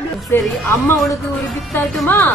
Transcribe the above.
சரி, அம்மா உனக்கு ஒரு கிஃப்ட் தரட்டுமா?